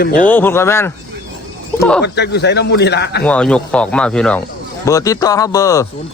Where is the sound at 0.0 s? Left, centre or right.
Left.